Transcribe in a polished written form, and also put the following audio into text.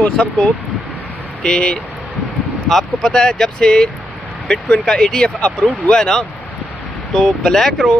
सबको कि आपको पता है जब से बिटकॉइन का ETF approve हुआ है ना, तो ब्लैक।